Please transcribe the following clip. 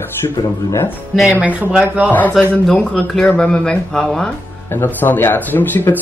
Echt super een brunet. Nee, maar ik gebruik wel altijd een donkere kleur bij mijn wenkbrauwen. En dat is dan, ja, het is in principe.